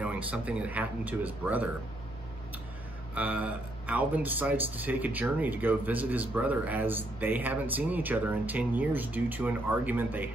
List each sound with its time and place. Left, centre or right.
0.0 s speech: centre
3.2 s speech: centre